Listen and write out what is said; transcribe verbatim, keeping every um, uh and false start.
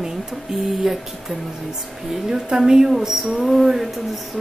E aqui temos o espelho. Tá meio sujo, tudo sujo.